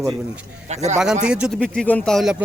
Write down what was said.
পারবেন। আচ্ছা, বাগান থেকে যদি বিক্রি করেন তাহলে আপনার।